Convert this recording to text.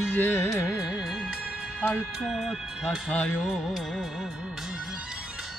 이제 알 것 같아요.